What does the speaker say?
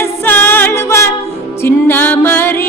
சாழ்வார் சின்ன மரி.